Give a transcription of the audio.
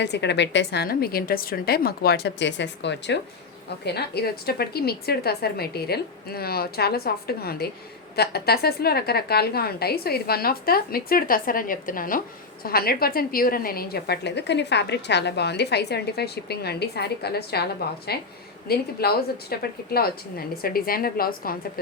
ఇక్కడ పెట్టేశాను. మీకు ఇంట్రెస్ట్ ఉంటే మాకు వాట్సాప్ చేసేసుకోవచ్చు, ఓకేనా? ఇది వచ్చేటప్పటికి మిక్స్డ్ తసర్ మెటీరియల్, చాలా సాఫ్ట్గా ఉంది. తసర్స్లో రకరకాలుగా ఉంటాయి. సో ఇది one of the mixed tussar అని చెప్తున్నాను. సో 100% ప్యూర్ అని నేనేం చెప్పట్లేదు, కానీ ఫ్యాబ్రిక్ చాలా బాగుంది. 575 షిప్పింగ్ అండి. శారీ కలర్స్ చాలా బాగా వచ్చాయి. దీనికి బ్లౌజ్ వచ్చేటప్పటికి ఇట్లా వచ్చిందండి. So designer blouse concept.